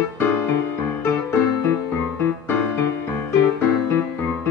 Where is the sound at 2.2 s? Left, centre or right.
Left.